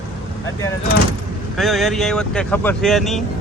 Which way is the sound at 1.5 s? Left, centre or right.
Centre.